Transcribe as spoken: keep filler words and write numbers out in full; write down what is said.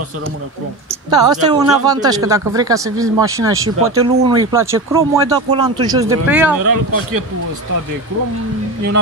Să rămână crom. Da, asta e un avantaj, că dacă vrei ca să vinzi mașina și da. Poate lui unul îi place cromul, ai dat colantul jos de pe ea. În general, pachetul ăsta de crom e un